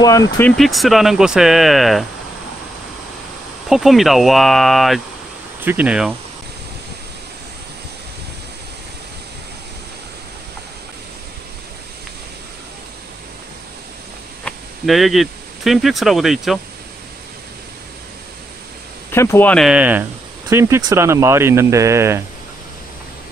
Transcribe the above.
한 트윈픽스라는 곳에 폭포입니다. 와, 죽이네요. 네, 여기 트윈픽스라고 돼 있죠? 캠프 1에 트윈픽스라는 마을이 있는데.